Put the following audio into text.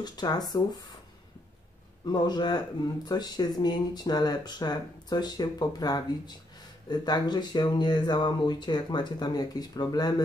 Czasów może coś się zmienić na lepsze, coś się poprawić. Także się nie załamujcie, jak macie tam jakieś problemy.